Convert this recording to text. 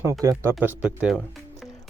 Висновки та перспективи.